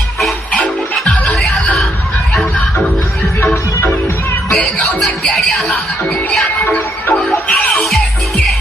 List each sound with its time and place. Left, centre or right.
0.6 s music: centre
5.0 s music: centre
6.4 s music: left